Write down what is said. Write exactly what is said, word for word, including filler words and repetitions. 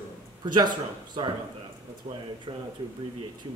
Progesterone. Sorry about that. That's why I try not to abbreviate too much.